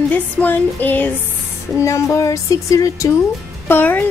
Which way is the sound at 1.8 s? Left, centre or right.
Left.